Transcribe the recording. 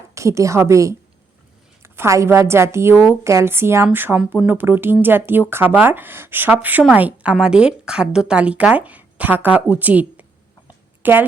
খেতে হবে। ফাইবার জাতীয়, ক্যালসিয়াম সম্পূর্ণ প্রোটিন জাতীয় খাবার সবসময় আমাদের খাদ্য তালিকায় থাকা উচিত।